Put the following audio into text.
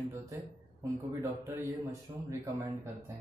होते उनको भी डॉक्टर ये मशरूम रिकमेंड करते हैं।